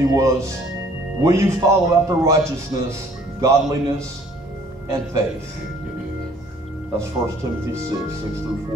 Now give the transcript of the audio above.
Was, will you follow after righteousness, godliness, and faith? That's 1 Timothy 6, 6 through 4.